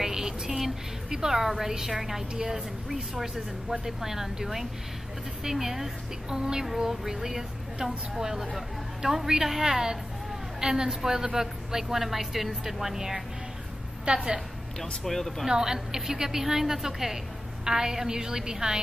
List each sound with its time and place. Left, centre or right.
0.0 s music: centre
1.1 s a woman's voice: centre
6.3 s a woman's voice: right
14.0 s a woman's voice: right
15.0 s speech: centre
15.4 s a woman's voice: centre